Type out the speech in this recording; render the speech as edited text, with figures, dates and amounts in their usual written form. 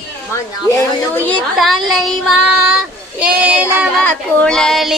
என்னுயிர் தலைவா ஏலவ குழலி.